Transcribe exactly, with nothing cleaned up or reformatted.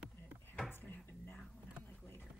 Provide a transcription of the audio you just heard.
And it, it's gonna happen now, not like later.